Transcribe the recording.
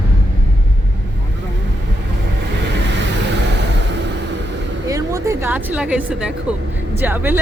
এর মধ্যে গাছ লাগাইছে দেখো, জাবেল।